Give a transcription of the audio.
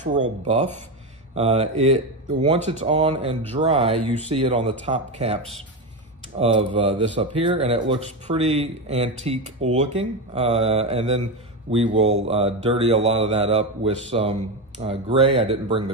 Buff. Once it's on and dry, you see it on the top caps of this up here, and it looks pretty antique looking. And then we will dirty a lot of that up with some gray. I didn't bring the